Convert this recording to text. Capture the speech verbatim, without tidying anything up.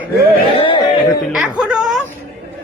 এখনো।